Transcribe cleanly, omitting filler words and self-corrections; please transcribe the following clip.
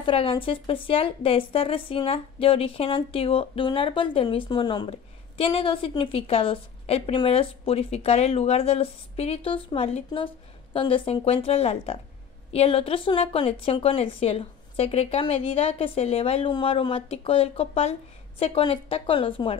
Fragancia especial de esta resina de origen antiguo de un árbol del mismo nombre. Tiene dos significados. El primero es purificar el lugar de los espíritus malignos donde se encuentra el altar. Y el otro es una conexión con el cielo. Se cree que a medida que se eleva el humo aromático del copal, se conecta con los muertos.